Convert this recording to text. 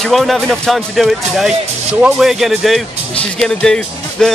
She won't have enough time to do it today, so what we're going to do is she's going to do the